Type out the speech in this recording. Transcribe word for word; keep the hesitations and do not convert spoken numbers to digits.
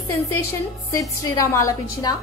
Sensation Sid Sriram ఆలపించిన.